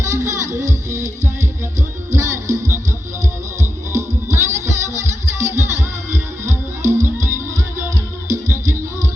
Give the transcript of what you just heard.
มาค่ะ อีกใจกระจด นั่น มาเลยค่ะรางวัลน้ำใจค่ะ เมียเขาเอาคนใหม่มายกอยากกินรู้